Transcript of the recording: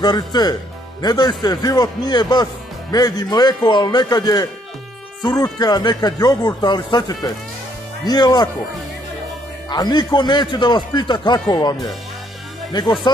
Drugarice, ne daj se, život nije baš med i mleko, ali nekad je surutka, nekad jogurt, ali šta ćete? Nije lako. A niko neće da vas pita kako vam je, nego samo